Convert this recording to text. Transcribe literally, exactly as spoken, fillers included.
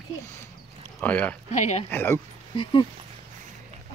Oh yeah. Hiya. Hello.